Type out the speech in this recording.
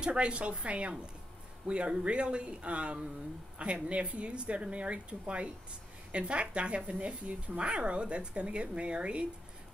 Interracial family. We are really, I have nephews that are married to whites. In fact, I have a nephew tomorrow that's going to get married.